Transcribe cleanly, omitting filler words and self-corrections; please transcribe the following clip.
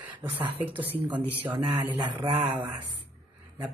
Los afectos incondicionales, las rabas, la